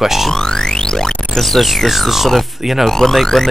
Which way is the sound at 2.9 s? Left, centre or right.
Centre.